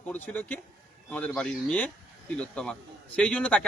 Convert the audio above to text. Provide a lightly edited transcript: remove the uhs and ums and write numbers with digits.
করেছিল কে? আমাদের বাড়ির মেয়ে তিলোত্তমা। সেই জন্য তাকে।